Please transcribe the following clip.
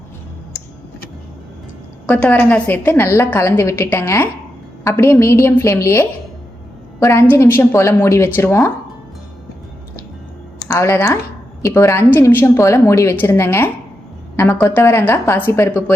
கொத்தவரங்காய் சேர்த்து நல்லா கலந்து விட்டுட்டேங்க. அப்படியே மீடியம் ஃப்ளேம்லேயே ஒரு 5 நிமிஷம் போல் மூடி வச்சுருவோம். அவ்வளோதான். இப்போ ஒரு 5 நிமிஷம் போல் மூடி வச்சுருந்தேங்க. நம்ம கொத்தவரங்காய் பாசிப்பருப்பு.